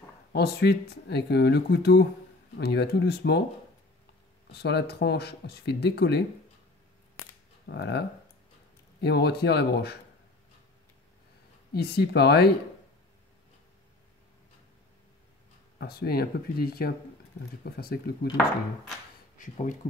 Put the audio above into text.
Ensuite, avec le couteau, on y va tout doucement. Sur la tranche, il suffit de décoller. Voilà. Et on retire la broche. Ici, pareil. Alors celui-là est un peu plus délicat. Je ne vais pas faire ça avec le couteau parce que j'ai pas envie de couper.